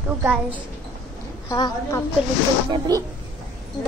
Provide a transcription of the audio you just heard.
तो गाइस हाँ आपको लेके चलते हैं अभी।